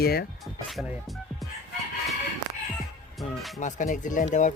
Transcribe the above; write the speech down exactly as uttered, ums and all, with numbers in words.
মাঝখানে হুম মাঝখানে exit line দেওয়ার।